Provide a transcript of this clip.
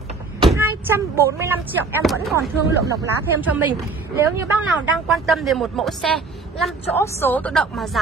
245 triệu em vẫn còn thương lượng lọc lá thêm cho mình. Nếu như bác nào đang quan tâm đến một mẫu xe 5 chỗ số tự động mà giá